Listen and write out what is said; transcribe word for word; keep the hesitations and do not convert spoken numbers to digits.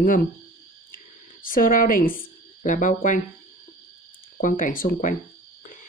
Ngầm. Surroundings là bao quanh, quang cảnh xung quanh.